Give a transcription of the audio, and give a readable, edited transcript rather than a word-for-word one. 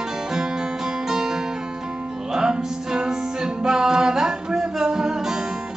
Well, I'm still sitting by that river.